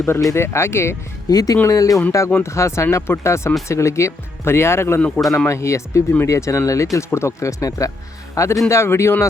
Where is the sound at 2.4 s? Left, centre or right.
Left.